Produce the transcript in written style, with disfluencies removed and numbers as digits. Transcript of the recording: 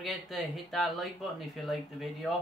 Forget to hit that like button if you like the video.